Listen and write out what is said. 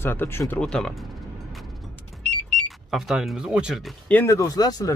Ko'rsatib tushuntirib o'taman. Avtomobilimizni o'chirdik. Endi do'stlar, sizlar.